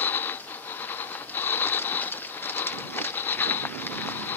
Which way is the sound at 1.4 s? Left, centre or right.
Left.